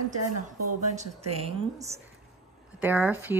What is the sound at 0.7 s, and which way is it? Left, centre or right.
A woman's voice, right.